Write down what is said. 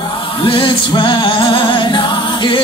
Let's ride.